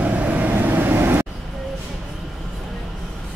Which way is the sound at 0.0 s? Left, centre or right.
Right.